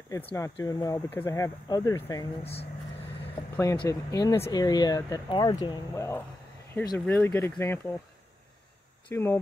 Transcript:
It's not doing well because I have other things planted in this area that are doing well. Here's a really good example. Two